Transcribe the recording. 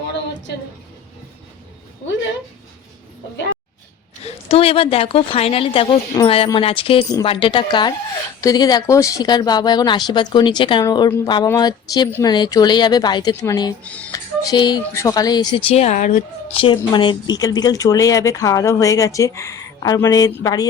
গরম হচ্ছে না, বুঝলে? তো এবার দেখো ফাইনালি দেখো মানে আজকে বার্থডেটা কার। তো এদিকে দেখো শিকার বাবা এখন আশীর্বাদ করে নিচ্ছে, কারণ ওর বাবা মা হচ্ছে মানে চলে যাবে বাড়িতে, মানে সেই সকালে এসেছে আর হচ্ছে মানে বিকেল বিকেল চলে যাবে, খাওয়া দাওয়া হয়ে গেছে। আর মানে বাড়ি।